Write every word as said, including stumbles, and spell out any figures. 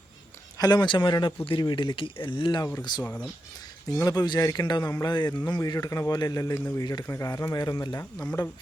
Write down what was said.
Hello മച്ചന്മാരുടെ പുതിയൊരു വീഡിയോയിലേക്ക് എല്ലാവർക്കും സ്വാഗതം. നിങ്ങളിപ്പോൾ വിചാരിക്കേണ്ടാവും, നമ്മൾ എന്നും വീഡിയോ എടുക്കണ പോലെ അല്ലല്ലോ ഇന്ന് വീഡിയോ എടുക്കണത്. കാരണം വേറെ ഒന്നുമല്ല, നമ്മുടെ.